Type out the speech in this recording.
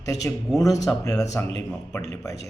त्याचे गुणच आपल्याला चांगले पडले पाहिजे.